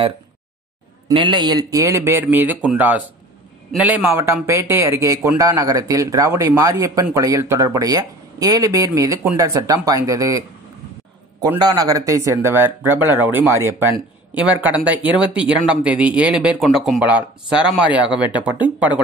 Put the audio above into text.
நெல்லையில் 7 பேர் மீது குண்டாஸ். நெல்லை மாவட்டம் பேட்டை அருகே கொண்டா நகரத்தில் ரவுடி மாரியப்பன் கொலையில் தொடர்புடைய 7 பேர் மீது குண்டர் சட்டம் பாய்ந்தது. கொண்டா நகரத்தை சேர்ந்தவர் பிரபல ரவுடி மாரியப்பன். இவர் கடந்த 22ஆம் தேதி 7 பேர் கொண்ட கும்பலால் சரமாரியாக வெட்டப்பட்டு படுகொலை.